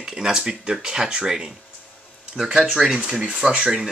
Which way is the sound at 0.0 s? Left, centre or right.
Centre.